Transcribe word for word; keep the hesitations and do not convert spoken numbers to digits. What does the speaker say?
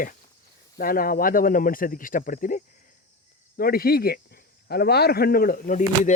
ನಾನು ಆ ವಾದವನ್ನು ಮಂಡಿಸೋದಕ್ಕೆ ಇಷ್ಟಪಡ್ತೀನಿ. ನೋಡಿ, ಹೀಗೆ ಹಲವಾರು ಹಣ್ಣುಗಳು ನೋಡಿ ಇಲ್ಲಿದೆ.